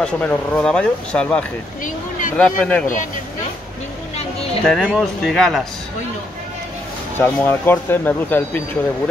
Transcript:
Más o menos rodaballo salvaje, rape negro. Tenemos cigalas, salmón al corte, merluza del pincho de Burela.